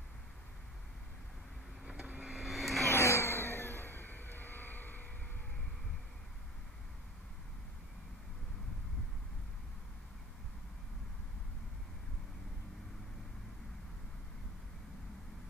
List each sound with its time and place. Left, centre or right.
1.9 s vehicle: centre
2.3 s vehicle: centre
2.9 s vehicle: left